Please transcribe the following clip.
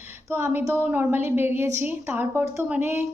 তো আমি তো নর্মালি বেরিয়েছি, তারপর তো মানে।